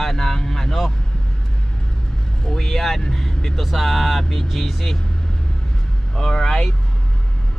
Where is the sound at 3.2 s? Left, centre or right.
Centre.